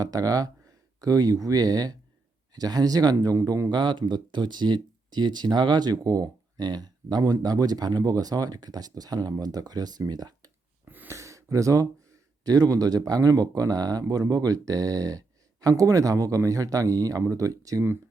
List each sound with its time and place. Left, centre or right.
0.0 s speech: right
3.7 s speech: right
10.8 s a sound: right
11.1 s speech: right